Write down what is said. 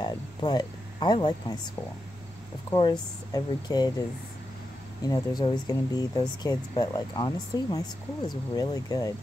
But I like my school. Of course, every kid is, you know, there's always going to be those kids, but like honestly, my school is really good.